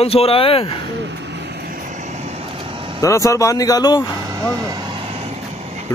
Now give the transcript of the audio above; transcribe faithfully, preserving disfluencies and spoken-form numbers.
कौन सो रहा है? जरा सर बाहर निकालो।